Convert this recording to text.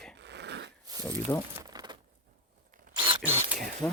여기도 이렇게 해서.